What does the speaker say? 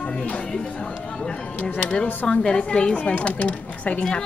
There's a little song that it plays when something exciting happens.